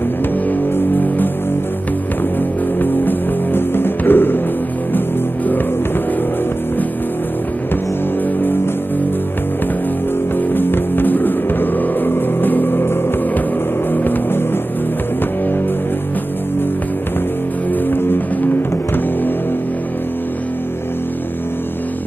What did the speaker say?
(no speech)